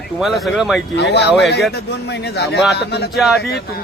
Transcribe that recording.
तुम्हाला सगळं माहिती आहे. अहो, ह्याच्यात 2 महिने झाले. मग आता तुमच्या आधी.